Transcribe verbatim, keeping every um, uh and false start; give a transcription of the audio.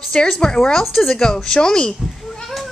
Upstairs, where, where else does it go? Show me.